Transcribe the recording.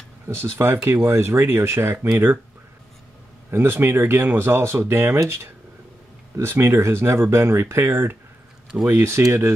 This is 5KY's Radio Shack meter. And this meter again was also damaged. This meter has never been repaired. The way you see it